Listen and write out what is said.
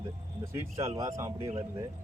இந்த sweet stall வாசம் அப்படியே வருது.